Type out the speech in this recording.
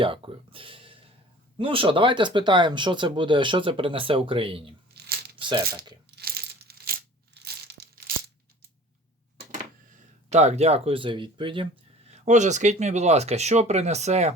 Дякую. Ну що, давайте спитаємо, що це буде, що це принесе Україні. Все-таки. Так, дякую за відповіді. Отже, скажіть мені, будь ласка, що принесе